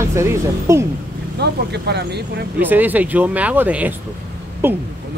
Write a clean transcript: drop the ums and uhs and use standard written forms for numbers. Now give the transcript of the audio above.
Se dice, ¡pum! No, porque para mí, por ejemplo... Y se dice, yo me hago de esto. ¡Pum!